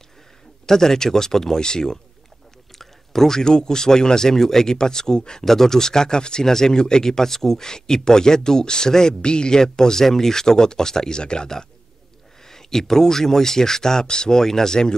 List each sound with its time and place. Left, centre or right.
0.7 s speech: centre
2.8 s speech: centre